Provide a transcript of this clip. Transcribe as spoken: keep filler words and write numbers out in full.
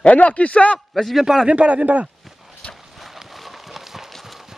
Un noir qui sort. Vas-y, viens par là, viens par là, viens par là.